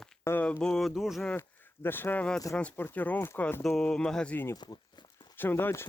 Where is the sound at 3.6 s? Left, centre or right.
Centre.